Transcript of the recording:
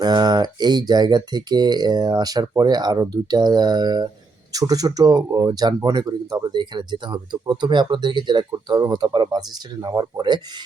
এই জায়গা থেকে আসার পরে আরো দুইটা ছোট ছোট যানবাহনে করে কিন্তু আপনাদের এখানে যেতে হবে। তো প্রথমে আপনাদেরকে যেটা করতে হবে, হোতাপাড়া বাস স্ট্যান্ডে নামার পরে